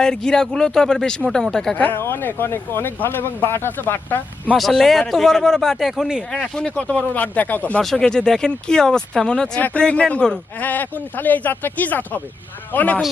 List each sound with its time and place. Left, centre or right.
0.0 s speech: centre
1.8 s speech: left
4.5 s a man's voice: centre
6.3 s speech: centre
7.8 s speech: centre; by 13.0 s left